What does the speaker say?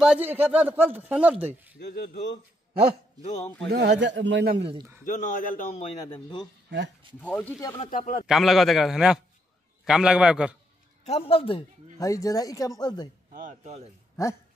बाजी एक अपना कल खनत दे। जो जो धो। हां। धो हम पैसा। 9000 महीना मिल। जो 9000 तो हम महीना देम धो। हां। भौजी के अपना कपड़ा काम लगा दे है ना, काम लगवा ओकर। काम कर दे हई जरा ई काम कर दे। हां तले। हां।